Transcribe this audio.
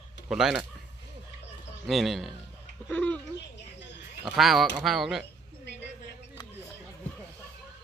กดไลค์นะ นี่นี่นี่ เอาผ้าออก เอาผ้าออกด้วย